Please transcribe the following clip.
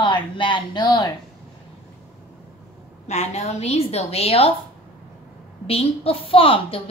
Manner. Manner means the way of being performed, the